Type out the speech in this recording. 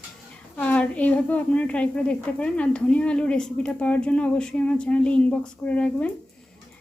আর এইভাবেও আপনারা ট্রাই করে দেখতে পারেন। আর ধনিয়া আলুর রেসিপিটা পাওয়ার জন্য অবশ্যই আমার চ্যানেলে ইনবক্স করে রাখবেন।